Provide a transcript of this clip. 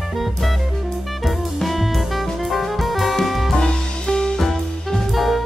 (no speech)